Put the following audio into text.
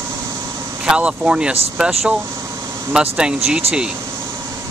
California Special Mustang GT.